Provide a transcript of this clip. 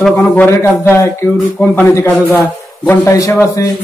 কোনো ঘরের কাজ যায়, কেউ কোম্পানিতে কাজে যায়, ঘন্টা হিসাব আছে।